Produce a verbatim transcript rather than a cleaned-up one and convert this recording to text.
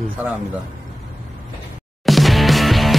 사랑합니다.